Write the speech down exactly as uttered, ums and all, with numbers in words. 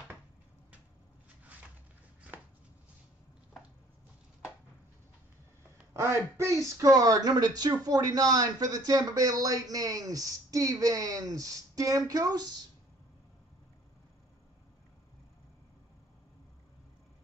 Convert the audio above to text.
All right, base card number to two forty-nine for the Tampa Bay Lightning, Steven Stamkos.